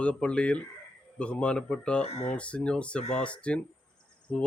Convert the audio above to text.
പള്ളിയിൽ ബഹുമാനപ്പെട്ട monsignor Sebastian.